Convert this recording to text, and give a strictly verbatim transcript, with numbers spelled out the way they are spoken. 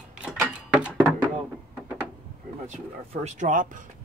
There we go. Pretty much our first drop.